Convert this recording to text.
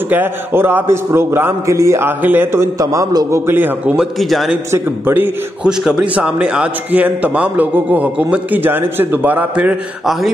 चुका है और आप इस प्रोग्राम के लिए अहल हैं, तो इन तमाम लोगों के लिए हुकूमत की जानिब से एक बड़ी खुशखबरी सामने आ चुकी है। इन तमाम लोगों को हुकूमत की जानिब से दोबारा फिर अहल।